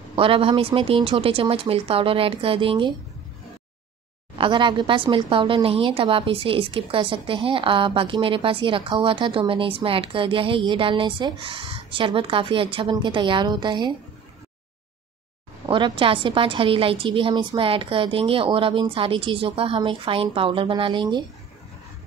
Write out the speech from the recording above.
और अब हम इसमें 3 छोटे चम्मच milk powder add कर देंगे। अगर आपके पास मिल्क पाउडर नहीं है तब आप इसे स्किप कर सकते हैं। बाकी मेरे पास ये रखा हुआ था तो मैंने इसमें ऐड कर दिया है। ये डालने से शरबत काफ़ी अच्छा बनके तैयार होता है। और अब 4 से 5 हरी इलायची भी हम इसमें ऐड कर देंगे। और अब इन सारी चीज़ों का हम एक फ़ाइन पाउडर बना लेंगे।